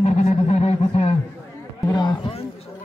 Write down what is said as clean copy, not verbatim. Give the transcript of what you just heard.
नम्बरको नेतृत्व रहेको छ। युवराज।